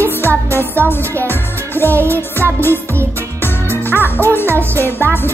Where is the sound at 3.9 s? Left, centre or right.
Left.